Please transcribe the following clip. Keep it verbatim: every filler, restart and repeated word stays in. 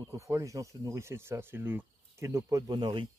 Autrefois, les gens se nourrissaient de ça. C'est le chénopode Bonne-Henri.